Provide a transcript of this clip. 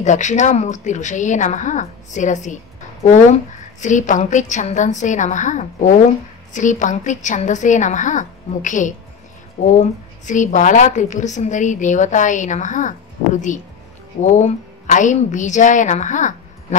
దక్షిణామూర్తి ఋషయే నమః శిరసి. ఓం శ్రీ పంక్తి ఛందసే నమః. ఓం శ్రీ పంక్తి ఛందసే నమః ముఖే. ఓం శ్రీ బాలా త్రిపుర సుందరీ దేవతాయే నమః హృది. ఓం ఐం బీజాయ నమః.